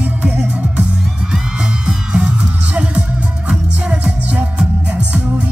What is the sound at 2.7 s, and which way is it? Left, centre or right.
Music, right.